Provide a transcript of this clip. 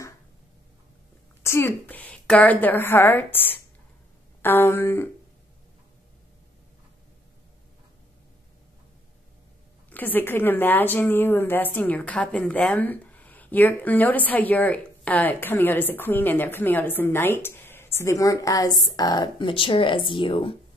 To guard their heart. Because they couldn't imagine you investing your cup in them. Notice how you're coming out as a queen and they're coming out as a knight. So they weren't as mature as you.